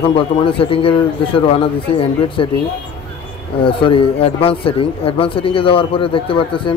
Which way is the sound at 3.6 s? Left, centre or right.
Left.